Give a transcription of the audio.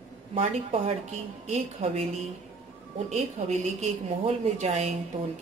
माणिक पहाड़ की एक हवेली, उन एक हवेली के एक माहौल में जाएं तो उनकी।